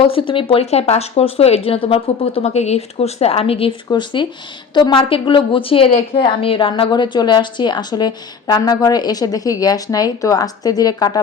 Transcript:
বলছি তুমি পরীক্ষায় পাশ করছো, এর জন্য তোমার ফুপু তোমাকে গিফট করছে, আমি গিফট করছি। তো মার্কেটগুলো গুছিয়ে রেখে আমি রান্নাঘরে চলে আসছি। আসলে রান্নাঘরে এসে দেখি গ্যাস নাই, তো আস্তে ধীরে কাটা।